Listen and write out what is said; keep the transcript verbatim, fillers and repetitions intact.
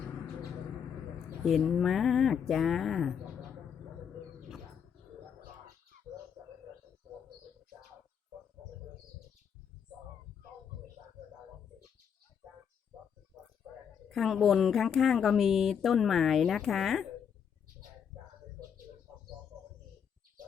เย็นมากจ้า ข้างบนข้างๆก็มีต้นไม้นะคะ